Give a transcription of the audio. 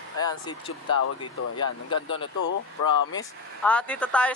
Ayan, seat tube tawag dito. Ayan, ang ganda nito, oh. Promise. At dito tayo.